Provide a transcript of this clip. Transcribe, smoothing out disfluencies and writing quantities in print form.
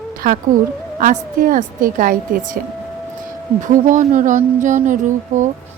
ঠাকুর আস্তে আস্তে গাইতেছেন, ভুবন রঞ্জন রূপ।